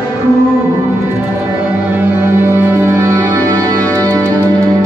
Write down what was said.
(no speech)